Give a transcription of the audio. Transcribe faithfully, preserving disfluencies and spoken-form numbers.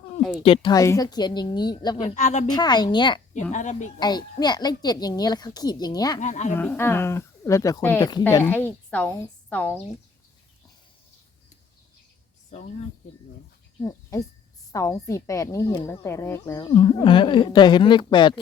ไอ้ เจ็ดไทย ไอ้ที่เขาเขียนอย่างนี้แล้วมัน เจ็ดอาราบิก ท่าอย่างเงี้ย เจ็ดอาราบิก ไอ้เนี่ยเลขเจ็ดอย่างเงี้ยแล้วเขาขีดอย่างเงี้ย งานอาราบิก อ่า แล้วแต่คน แต่ จะเขียน แต่ไอ้สองสอง สองห้าเจ็ดเหรอ ไอ้สองสี่แปดนี่เห็นตั้งแต่แรกแล้ว อืมเออแต่เห็นเลขแปด